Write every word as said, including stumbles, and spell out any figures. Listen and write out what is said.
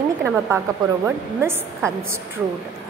இன்றைக்கி நம்ம பார்க்க போகிற வேர்ட் மிஸ்கன்ஸ்ட்ரூட்.